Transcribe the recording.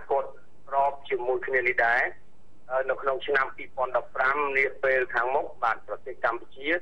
គតស្របជាមួយគ្នានេះដែរ នៅក្នុងឆ្នាំ2015នាពេលខាងមុខ បាទ ប្រទេសកម្ពុជា។